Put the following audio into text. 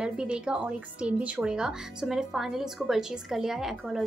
भी देगा और एक स्टेन भी छोड़ेगा। सो मैंने फाइनली इसको परचेज़ कर लिया है।